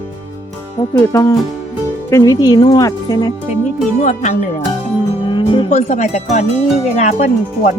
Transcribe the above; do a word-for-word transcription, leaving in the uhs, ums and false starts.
ก็คือต้องเป็นวิธีนวดใช่ไหม เป็นวิธีนวดทางเหนือ อืม คือคนสมัยแต่ก่อนนี่เวลาเปิ้นปวด